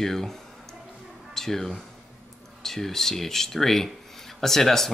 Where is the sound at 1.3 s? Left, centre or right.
Centre.